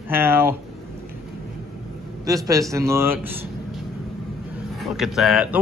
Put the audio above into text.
How this piston looks. Look at that. The